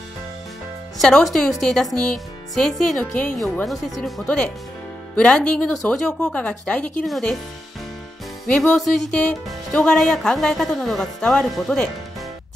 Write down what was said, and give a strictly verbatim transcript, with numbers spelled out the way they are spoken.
社労士というステータスに先生の権威を上乗せすることで、ブランディングの相乗効果が期待できるのです。ウェブを通じて人柄や考え方などが伝わることで、